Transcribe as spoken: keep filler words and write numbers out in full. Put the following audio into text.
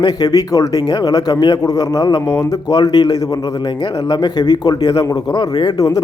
Heavy குவாலிட்டிங்க. விலை கம்மியாக கொடுக்குறனால நம்ம வந்து குவாலிட்டியில் இது பண்ணுறது இல்லைங்க. எல்லாமே ஹெவி குவாலிட்டியாக தான் கொடுக்குறோம். ரேட்டு வந்து.